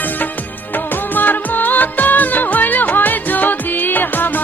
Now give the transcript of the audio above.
তোমার মতন হইল হয় যদি।